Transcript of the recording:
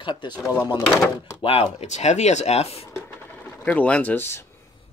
cut this while I'm on the phone. Wow, it's heavy as F. Here are the lenses.